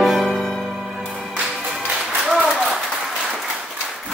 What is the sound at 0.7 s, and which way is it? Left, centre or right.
Music, centre.